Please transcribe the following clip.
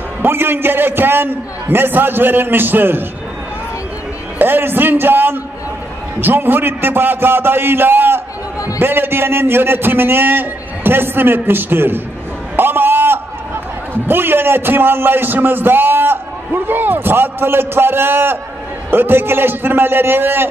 Bugün gereken mesaj verilmiştir. Erzincan Cumhur İttifakı adayıyla belediyenin yönetimini teslim etmiştir. Ama bu yönetim anlayışımızda farklılıkları, ötekileştirmeleri.